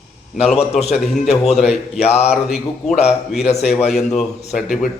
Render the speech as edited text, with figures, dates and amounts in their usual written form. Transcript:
40 ವರ್ಷದ ಹಿಂದೆ ಹೋದರೆ ಯಾರಿಗೂ ಕೂಡ ವೀರಶೈವ ಎಂದು ಸರ್ಟಿಫಿಕೇಟ್.